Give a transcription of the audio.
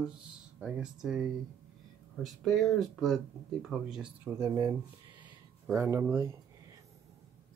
I guess they are spares, but they probably just throw them in randomly.